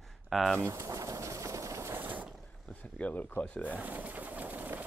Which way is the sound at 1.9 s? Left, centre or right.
Right.